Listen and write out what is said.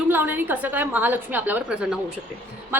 लावण्याने कसं काय महालक्ष्मी आपल्यावर प्रसन्न होऊ शकते? मला.